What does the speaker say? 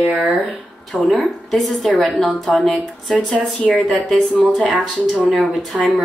Their toner. This is their retinol tonic. So it says here that this multi-action toner with thyme,